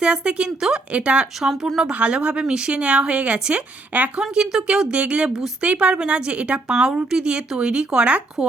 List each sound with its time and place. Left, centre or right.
0.0 s a woman's voice: centre
1.4 s speech: centre
1.9 s a woman's voice: centre